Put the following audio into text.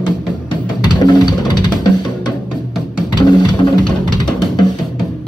(no speech)